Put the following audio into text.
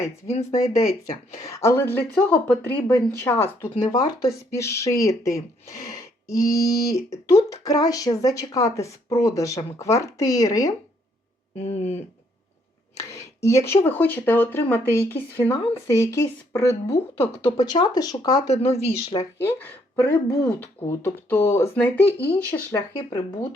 Він знайдеться. Але для цього потрібен час, тут не варто спішити. І тут краще зачекати з продажем квартири. І якщо ви хочете отримати якісь фінанси, якийсь прибуток, то почати шукати нові шляхи прибутку, тобто знайти інші шляхи прибутку.